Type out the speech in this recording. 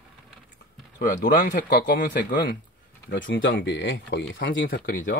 좋아요. 노란색과 검은색은 이런 중장비의 거의 상징 색깔이죠.